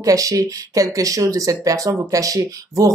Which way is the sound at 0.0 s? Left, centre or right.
Right.